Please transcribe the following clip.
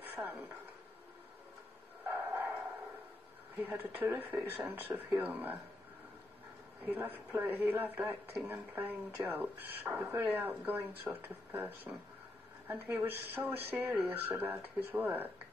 Fun. He had a terrific sense of humour. He loved acting and playing jokes. A very outgoing sort of person. And he was so serious about his work.